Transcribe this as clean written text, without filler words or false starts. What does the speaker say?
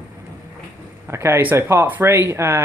Okay, so part three.